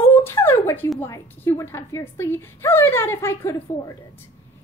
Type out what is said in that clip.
Oh, tell her what you like, he went on fiercely. Tell her that if I could afford it.